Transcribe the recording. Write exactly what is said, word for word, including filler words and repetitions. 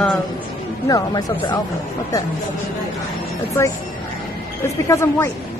Um, no, my subs are alpha. Fuck that. It's like, it's because I'm white.